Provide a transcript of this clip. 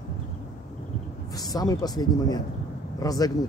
В самый последний момент разогнуть.